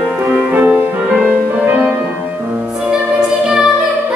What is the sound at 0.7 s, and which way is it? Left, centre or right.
Music, centre.